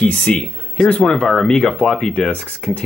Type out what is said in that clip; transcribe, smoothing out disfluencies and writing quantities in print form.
PC. Here's one of our Amiga floppy disks containing